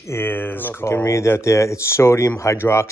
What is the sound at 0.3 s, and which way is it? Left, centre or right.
Speech, left.